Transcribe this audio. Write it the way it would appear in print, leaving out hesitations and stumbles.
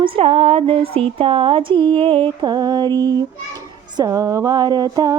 શ્રાદ્ધ સીતાજીએ કર્યું. સવાર.